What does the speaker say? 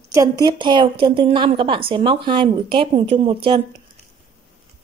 Chân tiếp theo, chân thứ 5 các bạn sẽ móc 2 mũi kép cùng chung một chân.